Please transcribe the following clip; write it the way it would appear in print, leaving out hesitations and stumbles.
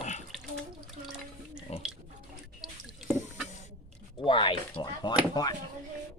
นี่ ว้าย ฮ้อน ฮ้อน ฮ้อน